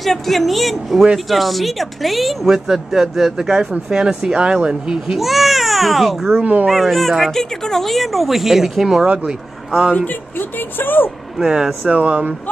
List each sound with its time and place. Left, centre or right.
0.0 s speech: centre
3.9 s speech: right
5.2 s speech: centre
6.4 s speech: right
6.7 s speech: centre
9.0 s speech: right
9.7 s speech: right
10.8 s speech: left
11.3 s speech: centre
11.9 s speech: right